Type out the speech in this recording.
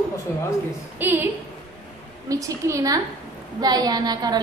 Josué Vázquez. Y mi chiquina, Diana Carolina.